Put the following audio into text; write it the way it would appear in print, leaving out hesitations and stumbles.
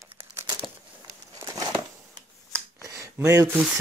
Mail to.